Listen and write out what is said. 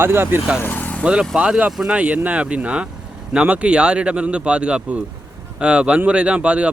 பாதுகாப்பிற்காக. முதல்ல பாதுகாப்புனா என்ன அப்படின்னா, நமக்கு யாரிடமிருந்து பாதுகாப்பு? வன்முறை தான் பாதுகாப்பு.